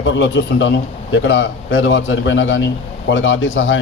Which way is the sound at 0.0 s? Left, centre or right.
Left.